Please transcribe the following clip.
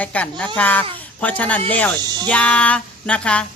กันนะคะ เพราะฉะนั้นแล้วอย่านะคะ